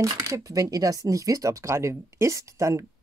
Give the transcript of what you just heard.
Tipp, wenn ihr das nicht wisst, ob es gerade ist, dann